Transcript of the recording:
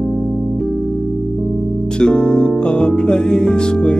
To a place where.